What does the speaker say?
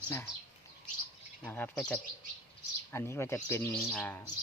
นะครับ ก็จะ อันนี้ก็จะเป็น